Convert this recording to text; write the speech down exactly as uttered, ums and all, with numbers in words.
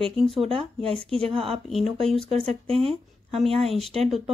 Baking soda या इसकी जगह आप इनो का यूज़ कर सकते हैं। हम यहाँ इंस्टेंट उत्पम।